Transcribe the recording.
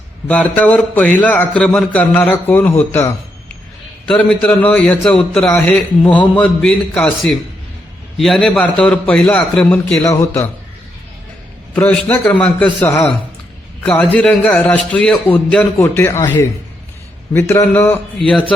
भारतावर पहिला आक्रमण करणारा कोण होता? तर मित्रांनो, याचं उत्तर आहे मोहम्मद बिन कासिम याने भारतावर पहिला आक्रमण केला होता. प्रश्न क्रमांक 6, काझीरंगा राष्ट्रीय उद्यान कोठे आहे? मित्रांनो, याचा